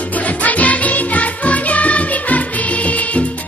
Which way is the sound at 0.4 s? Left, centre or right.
Left.